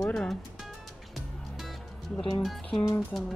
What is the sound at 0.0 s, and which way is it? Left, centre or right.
Speech, centre.